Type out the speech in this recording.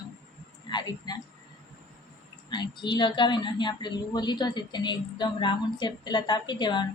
આ રીતના. અને ઘી લગાવીને અહીં આપણે લુવો લીધો છે, તેને એકદમ રાઉન્ડ શેપ પહેલાં તાપી દેવાનો.